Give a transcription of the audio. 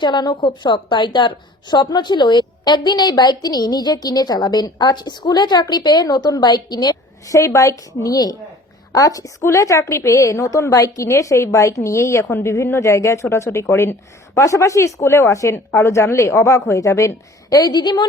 চালানো খুব শখ, তাই তার স্বপ্ন ছিল একদিন এই বাইক তিনি নিজে কিনে চালাবেন। আজ স্কুলে চাকরি পেয়ে নতুন বাইক কিনে সেই বাইক নিয়ে আজ স্কুলে চাকরি পেয়ে নতুন বাইক কিনে সেই বাইক নিয়েই এখন বিভিন্ন জায়গায় ছোটাছুটি করেন, পাশাপাশি স্কুলেও আসেন। আরও জানলে অবাক হয়ে যাবেন, এই দিদিমণি।